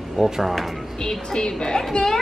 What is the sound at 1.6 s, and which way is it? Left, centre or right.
Speech, centre.